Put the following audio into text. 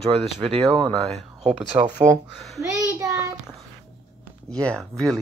Enjoy this video, and I hope it's helpful. Really, Dad? Yeah, really.